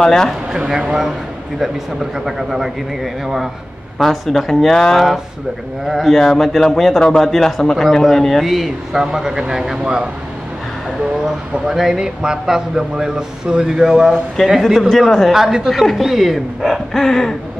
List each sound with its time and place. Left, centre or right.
0.0 s a sound: centre
0.7 s speech: centre
2.2 s a man's voice: centre
4.0 s a man's voice: centre
11.6 s speech: centre
14.7 s a man's voice: centre
15.3 s speech: centre
15.7 s a man's voice: centre
17.0 s a sound: centre